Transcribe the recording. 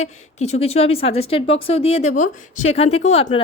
কিছু কিছু আমি সাজেস্টেড বক্সেও দিয়ে দেবো, সেখান থেকেও আপনারা।